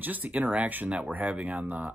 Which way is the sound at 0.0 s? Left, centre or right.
Right.